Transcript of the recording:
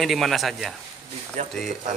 Di mana saja? Di.